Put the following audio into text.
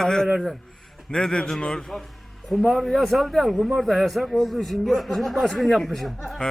Kahvelerden. Ne dedin orada? Kumar yasal değil, kumar da yasak olduğu için gitmişim, baskın yapmışım.